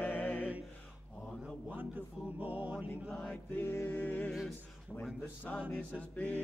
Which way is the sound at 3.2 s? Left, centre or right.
Left.